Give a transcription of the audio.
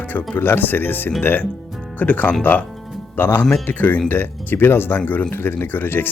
Köprüler serisinde Kırıkhan'da Danahmetli köyünde ki birazdan görüntülerini göreceksiniz.